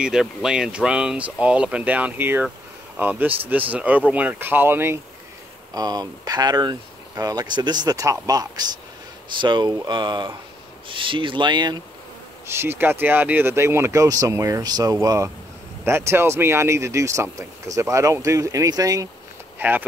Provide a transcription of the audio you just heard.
They're laying drones all up and down here. This is an overwintered colony pattern. Like I said, this is the top box. So she's laying. She's got the idea that they want to go somewhere. So that tells me I need to do something, because if I don't do anything, half